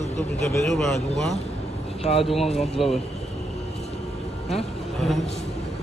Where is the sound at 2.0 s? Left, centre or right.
Centre.